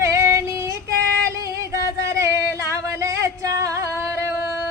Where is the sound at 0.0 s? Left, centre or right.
Right.